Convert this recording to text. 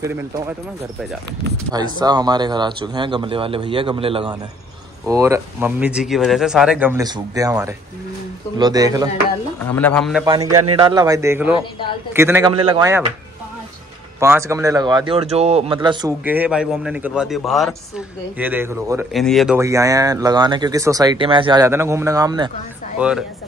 फिर मिलता हूँ मैं तुम्हें घर पे जाके। भाई साहब हमारे घर आ चुके हैं गमले वाले भैया गमले लगाने, और मम्मी जी की वजह से सारे गमले सूख गए हमारे। लो देख लो, हमने पानी क्या नहीं डाला भाई, देख लो कितने गमले लगवाए अब, 5 गमले लगवा दिए। और जो मतलब सूख गए हैं भाई वो हमने निकलवा दिए बाहर, ये देख लो। और इन ये दो भैया आए हैं लगाने, क्योंकि सोसाइटी में ऐसे आ जाते हैं ना घूमने घामने। और